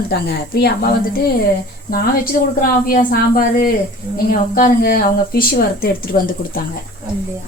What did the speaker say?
வந்துட்டாங்க. பிரியா அம்மா வந்துட்டு நான் வச்சுட்டு கொடுக்குறேன் ஆஃபியா சாம்பார், நீங்கள் உட்காருங்க. அவங்க ஃபிஷ் வறுத்து எடுத்துகிட்டு வந்து கொடுத்தாங்க. அப்படியா?